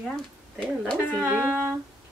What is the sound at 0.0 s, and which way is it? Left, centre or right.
Speech, centre.